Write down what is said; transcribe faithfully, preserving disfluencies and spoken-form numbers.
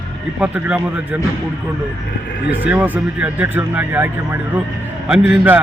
ಇಪ್ಪತ್ತು ಗ್ರಾಮದ ಜನರು ಕೂಡಿಕೊಂಡು ಈ ಸೇವಾ ಸಮಿತಿ ಅಧ್ಯಕ್ಷರನ್ನಾಗಿ ಆಯ್ಕೆ ಮಾಡಿದರು. ಅಂದಿನಿಂದ.